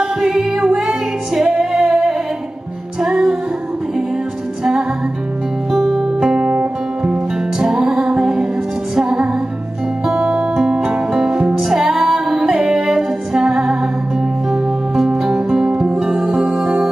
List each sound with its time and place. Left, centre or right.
0.7 s music: centre
3.0 s music: centre
5.7 s music: centre
6.1 s music: centre
6.4 s music: right
7.0 s music: centre
16.4 s music: centre